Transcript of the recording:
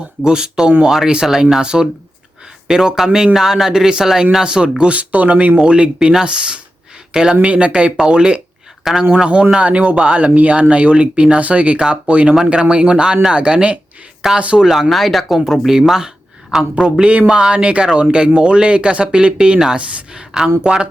Gustong moari sa laing nasod. Pero kaming naa na diri sa laing nasod, gusto naming maulig Pinas. Kay lami na kay pauli. Kanang hunahuna nimo ba, lamian na yulig Pinas oy, kay kapoy naman kanang maingon ana gani. Kaso lang naay dakong problema. Ang problema ani karon kay mouli ka sa Pilipinas, ang kwarta.